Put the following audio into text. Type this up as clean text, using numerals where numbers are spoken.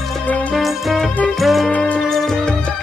(no speech)